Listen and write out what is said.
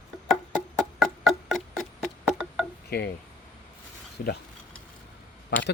Okey. Sudoh. Lepah tu.